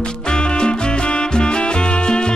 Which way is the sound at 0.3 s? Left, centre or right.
Left.